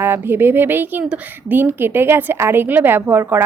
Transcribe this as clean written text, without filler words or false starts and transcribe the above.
ভেবে ভেবেই কিন্তু দিন কেটে গেছে আর এগুলো ব্যবহার করা।